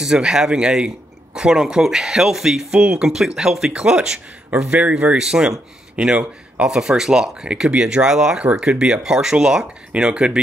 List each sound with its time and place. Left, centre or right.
0.0 s speech: centre
2.7 s speech: right
4.5 s speech: right
4.9 s speech: centre
6.6 s speech: centre